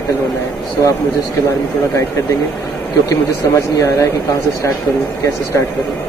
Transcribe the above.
Settle होना है। सो आप मुझे उसके बारे में थोड़ा गाइड कर देंगे, क्योंकि मुझे समझ नहीं आ रहा है कि कहाँ से स्टार्ट करूँ, कैसे स्टार्ट करूँ।